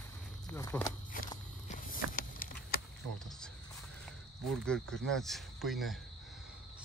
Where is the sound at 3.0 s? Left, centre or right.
Right.